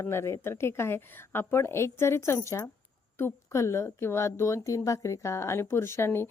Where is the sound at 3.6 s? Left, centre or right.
Left.